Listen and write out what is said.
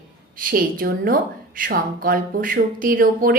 সেই জন্য সংকল্প শক্তির ওপরে।